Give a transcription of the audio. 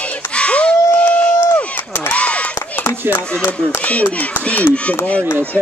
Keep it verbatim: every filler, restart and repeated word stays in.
Pitch out to number forty-two, Tavarius.